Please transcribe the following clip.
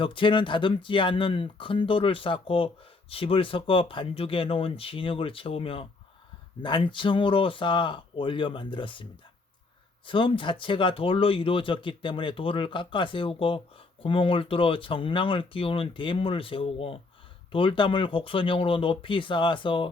벽체는 다듬지 않는 큰 돌을 쌓고 집을 섞어 반죽해 놓은 진흙을 채우며 난층으로 쌓아 올려 만들었습니다. 섬 자체가 돌로 이루어졌기 때문에 돌을 깎아 세우고 구멍을 뚫어 정낭을 끼우는 대문을 세우고 돌담을 곡선형으로 높이 쌓아서